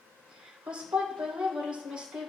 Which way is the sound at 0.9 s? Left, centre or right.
Centre.